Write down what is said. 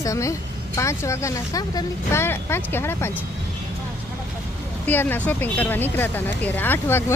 તમે 5 વાગ્યાના કાં, 5 કે 5:30 ત્યારના શોપિંગ કરવા નીકળ્યા હતા ને અત્યારે 8 વાગવા.